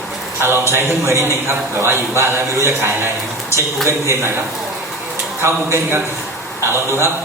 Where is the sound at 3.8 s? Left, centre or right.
Right.